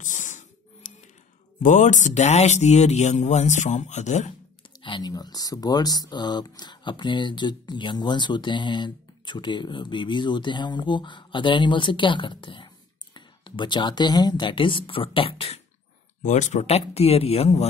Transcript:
Birds dash their young ones from other animals. So birds अपने जो young ones होते हैं, छोटे बेबीज होते हैं, उनको अदर एनिमल से क्या करते हैं? तो बचाते हैं, that is protect. Birds protect their young.